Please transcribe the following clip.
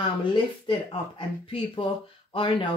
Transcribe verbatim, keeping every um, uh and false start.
Um, lifted up, and people are now.